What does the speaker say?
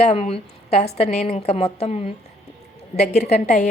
కాస్త నేను ఇంకా మొత్తం దగ్గరికంటే.